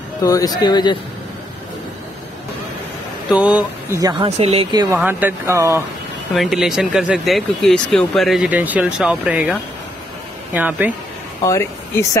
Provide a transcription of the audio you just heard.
तो इसकी वजह तो यहाँ से लेके वहाँ तक वेंटिलेशन कर सकते हैं, क्योंकि इसके ऊपर रेजिडेंशियल शॉप रहेगा यहाँ पे। और इस।